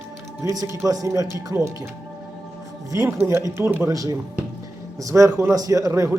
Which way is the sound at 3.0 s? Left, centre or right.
Right.